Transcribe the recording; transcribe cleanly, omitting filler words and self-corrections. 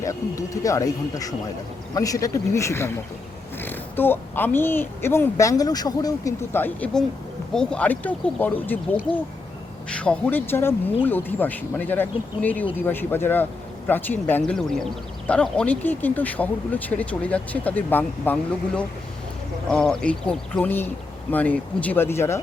এখন 2 থেকে 2.5 ঘন্টার সময় লাগে, মানে সেটা একটা বিভীষিকার মতো। তো আমি, এবং ব্যাঙ্গালোর শহরেও কিন্তু তাই। এবং বহু, আরেকটাও খুব বড় যে বহু শহরের যারা মূল অধিবাসী, মানে যারা একদম পুনেরই অধিবাসী বা যারা প্রাচীন ব্যাঙ্গালোরিয়ান, তারা অনেকেই কিন্তু শহরগুলো ছেড়ে চলে যাচ্ছে। তাদের বাংলোগুলো এই ক্রনি মানে পুঁজিবাদী যারা।